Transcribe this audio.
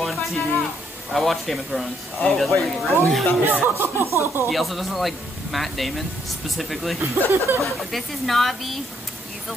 On TV. I watch Game of Thrones. Oh, wait, really? He also doesn't like Matt Damon specifically. This is Nobby. He's a